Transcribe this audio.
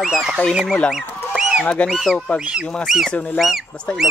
Pakainin mo lang. Mga ganito, pag yung mga sisiw nila, basta ilagay.